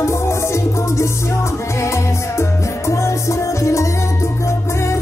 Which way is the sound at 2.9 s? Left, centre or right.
Left.